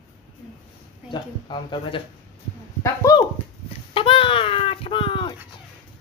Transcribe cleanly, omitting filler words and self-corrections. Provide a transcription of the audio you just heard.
Thank you. Kaam karibole ja. Tapu! Tapu! Tapu!